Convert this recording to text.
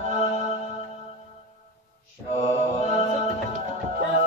Show and.